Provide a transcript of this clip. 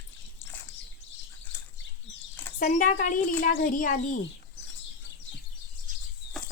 संध्याकाळी लीला घरी आली.